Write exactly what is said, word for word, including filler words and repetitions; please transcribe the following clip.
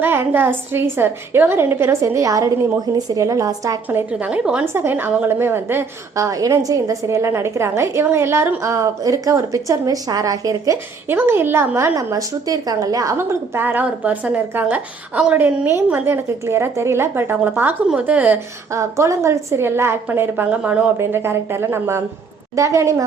And Sri sir, இவங்க ரெண்டு பேரும் சேர்ந்து யாரடி நீ மோகினி சீரியலில் லாஸ்ட்டாக ஆக்ட் பண்ணிட்டு இருந்தாங்க. இப்போ ஒன்ஸ் அகைன் அவங்களுமே வந்து ஆஹ், இணைஞ்சு இந்த சீரியலில் நடிக்கிறாங்க. இவங்க எல்லாரும் ஆஹ், இருக்க ஒரு பிக்சருமே ஷேர் ஆகியிருக்கு. இவங்க இல்லாமல் நம்ம ஸ்ருதி இருக்காங்க இல்லையா, அவங்களுக்கு பேராக ஒரு பர்சன் இருக்காங்க. அவங்களுடைய நேம் வந்து எனக்கு கிளியராக தெரியல. பட் அவங்கள பார்க்கும்போது ஆஹ், கோலங்கள் சீரியலில் ஆக்ட் பண்ணியிருப்பாங்க மனோ அப்படின்ற கேரக்டரில் நம்ம தேவயானி மேம்.